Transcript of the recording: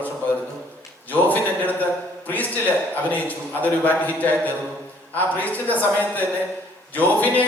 പകരുന്നു. ജോഫിൻ എന്റെ അടുത്ത് പ്രീസ്റ്റില് അഭിനയിച്ചു, അതൊരു വൻ ഹിറ്റായി തീർന്നു. ആ പ്രീസ്റ്റിന്റെ സമയത്ത് തന്നെ ജോഫിനെ